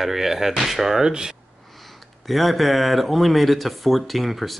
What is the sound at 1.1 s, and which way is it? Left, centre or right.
Speech, centre.